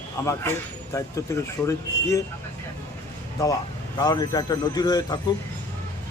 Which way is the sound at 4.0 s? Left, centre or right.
Centre.